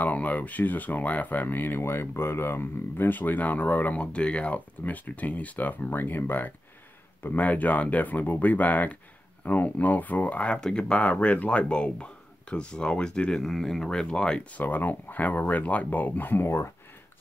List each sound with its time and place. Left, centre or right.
0.0 s speech: left
14.6 s speech: left